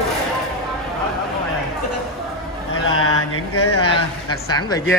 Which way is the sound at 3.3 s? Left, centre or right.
Left.